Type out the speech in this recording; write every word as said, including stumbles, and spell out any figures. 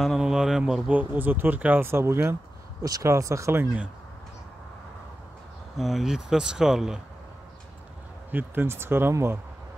Ular ham bor. Bu o'zi to'rt kalsa bo'lgan, uch kalsa qilingan. Yettita skorli. Yettinchi skor ham bor.